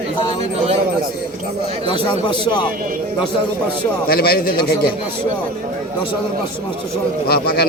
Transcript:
10,500, 10,500। তাহলে বাইরে দেন খাইতে। 500, 10,500 মাস্টার। হ্যাঁ, পাকা।